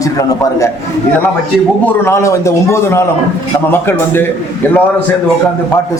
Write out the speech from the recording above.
வச்சிருக்காங்க பாருங்க. இதெல்லாம் வச்சு ஒவ்வொரு நாளும் இந்த 9 நாளும் நம்ம மக்கள் வந்து எல்லாரும் சேர்ந்து உட்காந்து பாட்டு.